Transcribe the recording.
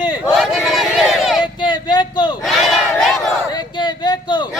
ಬೇಕೇ ಬೇಕು, ಬೇಕೇ ಬೇಕು.